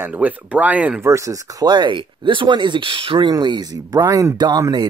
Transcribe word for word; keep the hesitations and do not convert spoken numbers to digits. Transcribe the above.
And with Brian versus Clay. This one is extremely easy. Brian dominated.